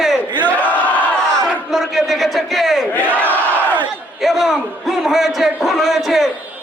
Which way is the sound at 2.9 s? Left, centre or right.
Left.